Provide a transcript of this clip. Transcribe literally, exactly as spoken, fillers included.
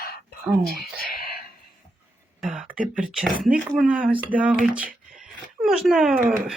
От. Так, тепер часник вона ось давить. Можна.